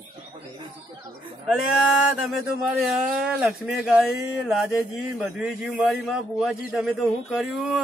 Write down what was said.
અલ્યા તમે તો મારે લક્ષ્મી ગાઈ લાજેજી બધું જીવ મારી માં બુવાજી, તમે તો શું કર્યું?